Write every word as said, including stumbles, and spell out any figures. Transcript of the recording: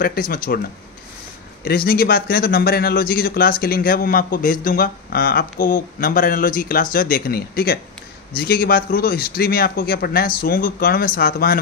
Practice मत छोड़ना। Reasoning की बात करें तो नंबर एनालॉजी की जो क्लास की लिंक है वो मैं आपको भेज दूंगा, आपको वो नंबर एनालॉजी की क्लास जो है देखनी है, ठीक है। जीके की बात करूँ तो हिस्ट्री में आपको क्या पढ़ना है, शुंग, कण्व, सातवाहन।